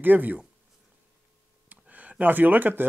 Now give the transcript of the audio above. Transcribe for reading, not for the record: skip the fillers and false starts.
Give you. Now, if you look at